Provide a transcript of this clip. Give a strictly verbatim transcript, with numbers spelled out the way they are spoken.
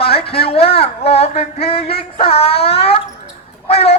ให้คิวว่างลองหนึ่งทียิงสาม ไม่ลง.